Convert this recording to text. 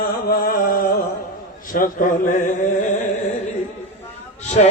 বাবা সকলেরই।